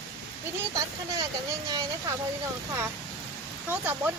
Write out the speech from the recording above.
วิธีตัดคะน้ากันง่ายๆนะคะพ่อพี่น้องค่ะ เขาจะบด